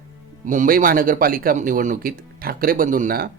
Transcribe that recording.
मुंबई महानगरपालिका निवडणुकीत ठाकरे बंधूंना.